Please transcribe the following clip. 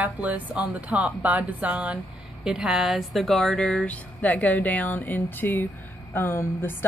Strapless on the top by Deezign. It has the garters that go down into the